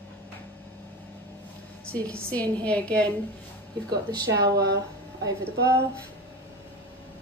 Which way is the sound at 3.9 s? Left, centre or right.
Centre.